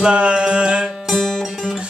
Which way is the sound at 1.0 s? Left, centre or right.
Centre.